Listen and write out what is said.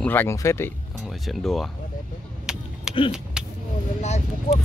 Rành phết ý, không phải chuyện đùa.